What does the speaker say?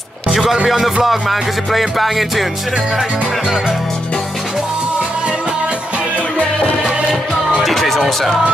You gotta be on the vlog, man, because you're playing banging tunes. DJ's awesome.